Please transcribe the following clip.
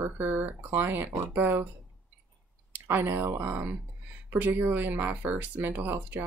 Worker, client, or both. I know, particularly in my first mental health job,